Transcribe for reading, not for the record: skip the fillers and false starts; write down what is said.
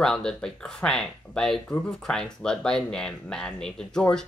Surrounded by a group of cranks led by a man named George.